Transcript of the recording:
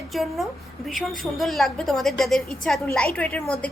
জন্য ভীষণ সুন্দর লাগবে তোমাদের, যাদের ইচ্ছা একটু লাইট ওয়েটের মধ্যে।